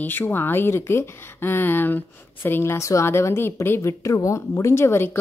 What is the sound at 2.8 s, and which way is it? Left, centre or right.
Speech, left.